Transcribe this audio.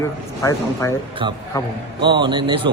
ไฟต์สองไฟต์ ครับ ครับผม ก็ในส่วน